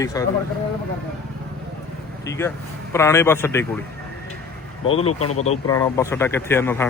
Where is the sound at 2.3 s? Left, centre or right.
Centre.